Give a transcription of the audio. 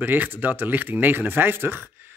Bericht dat de lichting 59.